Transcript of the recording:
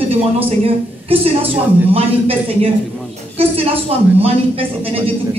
Te demandons, Seigneur, que cela soit manifeste, Seigneur. Que cela soit manifeste, Éternel Dieu Tout-Puissant.